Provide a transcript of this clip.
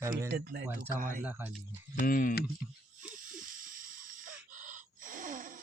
पेटत नाही तो काय. वरचा मजला खाली. हम्म.